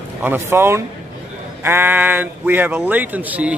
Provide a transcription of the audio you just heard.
On a phone, and we have a latency.